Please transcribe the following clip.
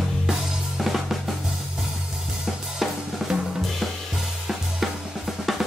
(no speech)